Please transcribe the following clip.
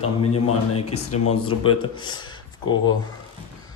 Там мінімальний якийсь ремонт зробити, в кого.